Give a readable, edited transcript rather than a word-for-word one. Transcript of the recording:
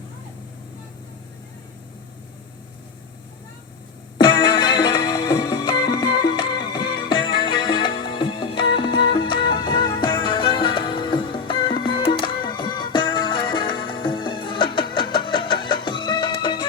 (no speech)